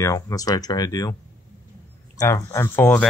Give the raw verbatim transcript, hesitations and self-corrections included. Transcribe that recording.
That's what I try to do. I've, I'm full of